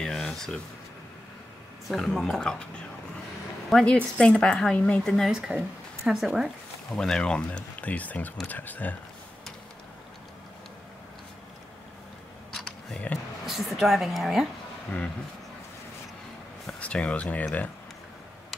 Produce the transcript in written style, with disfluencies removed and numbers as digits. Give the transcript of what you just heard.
Sort of kind of a mock-up. Why don't you explain about how you made the nose cone? How does it work? Well, when they're on, these things will attach there. There you go. This is the driving area. Mm-hmm. That steering wheel's going to go there.